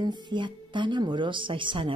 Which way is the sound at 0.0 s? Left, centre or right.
Centre.